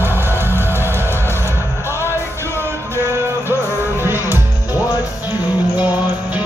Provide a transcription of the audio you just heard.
I could never be what you want me.